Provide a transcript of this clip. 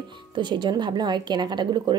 তো সেই জন্য ভাবলাম আগে কেনাকাটাগুলো করে।